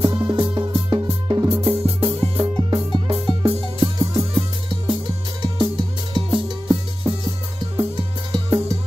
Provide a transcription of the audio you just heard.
(no speech)